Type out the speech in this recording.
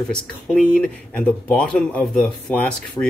Surface clean and the bottom of the flask free.